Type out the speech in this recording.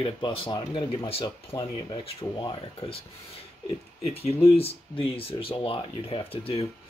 Bus line. I'm going to give myself plenty of extra wire because if you lose these, there's a lot you'd have to do.